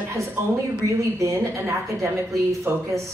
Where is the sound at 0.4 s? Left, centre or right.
Right.